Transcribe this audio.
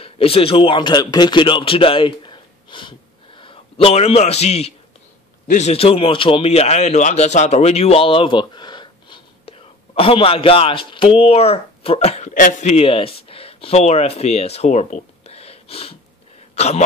This is who I'm picking up today. Lord have mercy. This is too much for me to handle. I guess I have to read you all over. Oh my gosh, 4 FPS. 4 FPS. Horrible. Come